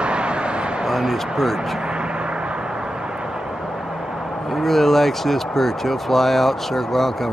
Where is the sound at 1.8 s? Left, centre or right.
Right.